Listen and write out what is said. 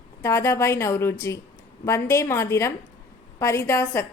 Dadabhai Naoroji. Vande Mataram Farida.